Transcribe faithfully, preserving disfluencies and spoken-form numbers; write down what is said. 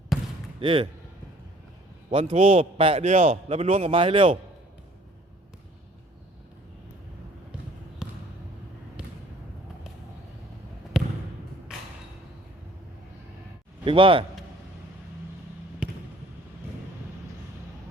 ดี one two แปะเดียว แล้วไปล้วงออกมาให้เร็ว ดึงไป